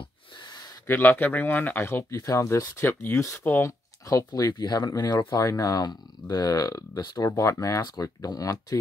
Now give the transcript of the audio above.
Good luck, everyone. I hope you found this tip useful. Hopefully, if you haven't been able to find the store-bought mask or don't want to,